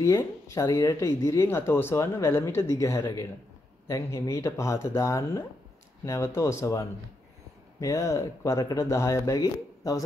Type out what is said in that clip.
ශරීරයට ඉදිරියෙන් අත ඔසවන්න වැලමිට දිග හැරගෙන. දැන් හිමීට පහත දාන්න, නැවත ඔසවන්න. මෙය එක් වරකට 10 බැගින් දවස.